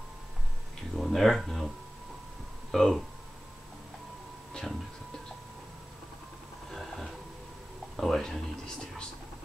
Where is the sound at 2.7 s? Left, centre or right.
Centre.